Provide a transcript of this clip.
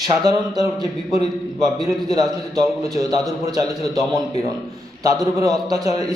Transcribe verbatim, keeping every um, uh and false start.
সাধারণ তার যে বিপরীত বা বিরোধী যে রাজনৈতিক দলগুলো ছিল, তাদের উপরে চালিয়েছিল দমন পীড়ন, তাদের উপরে অত্যাচারের।